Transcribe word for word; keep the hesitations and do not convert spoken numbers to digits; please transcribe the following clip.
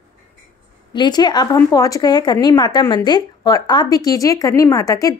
लीजिए अब हम पहुंच गए हैं करनी माता मंदिर और आप भी कीजिए करनी माता के।